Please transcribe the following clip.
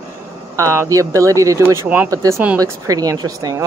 The ability to do what you want, but this one looks pretty interesting.